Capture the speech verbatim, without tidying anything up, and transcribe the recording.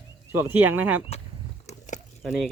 ช่วงเที่ยงนะครับ ตอนนี้